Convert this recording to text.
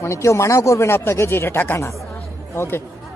মানে কেউ মানাও করবে না আপনাকে যে এটা টাকা না। ওকে।